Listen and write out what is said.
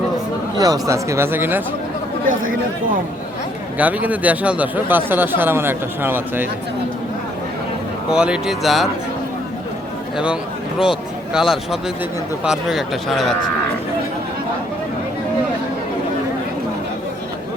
কি অবস্থা আজকে বেচা কিনার? গাবি কিন্তু দেশাল দর্শক, বাচ্চারা সারা মানে একটা ষাঁড় বাচ্চা। এই যে কোয়ালিটি, জাত এবং গ্রোথ, কালার সব দিক দিয়ে কিন্তু পারফেক্ট একটা ষাঁড় বাচ্চা।